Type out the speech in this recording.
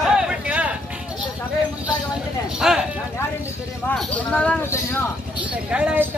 இந்த சபையை முன்பாக வந்தேனே, நான் யார் என்று தெரியுமா? சொன்னாதாங்க தெரியும். இந்த கைலாயத்தை.